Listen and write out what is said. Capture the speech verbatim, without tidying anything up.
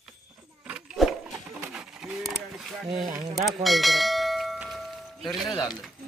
हे आणि दाखवा इकडे. तरी नाही झालं.